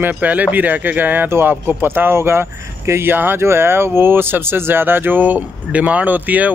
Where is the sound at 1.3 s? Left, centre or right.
Right.